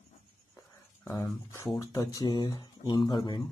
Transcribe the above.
Fourth হচ্ছে environment.